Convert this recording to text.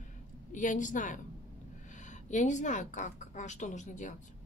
Я не знаю. Я не знаю, что нужно делать.